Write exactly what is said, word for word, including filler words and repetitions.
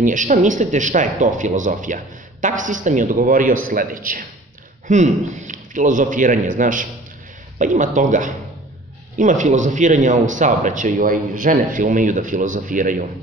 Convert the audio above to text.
Šta mislite šta je to filozofija? Taksista mi je odgovorio sledeće. Hm, filozofiranje, znaš, pa ima toga. Ima filozofiranja u saobraćaju, a i žene filmeju da filozofiraju.